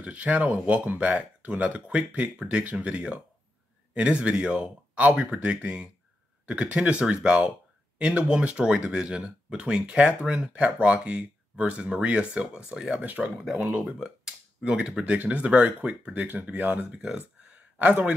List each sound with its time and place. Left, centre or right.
0.0 s speech: centre
13.0 s speech: right
13.4 s speech: centre